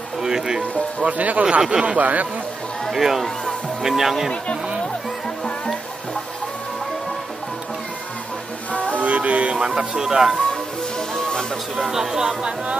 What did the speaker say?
Wih. Porsinya kalau satu emang banyak. Iya, ngenyangin. Wih, mantap sudah. Mantap sudah.